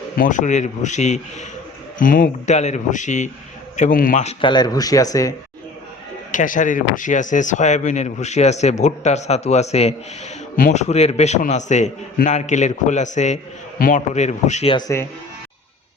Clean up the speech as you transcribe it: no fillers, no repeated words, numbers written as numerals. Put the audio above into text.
মসুরের ভুসি, মুগ ডালের ভুসি এবং মাসকালের ভুসি আছে, খেসারির ভুসি আছে, সয়াবিনের ভুসি আছে, ভুট্টার ছাতু আছে, মসুরের বেসন আছে, নারকেলের খোল আছে, মটরের ভুসি আছে।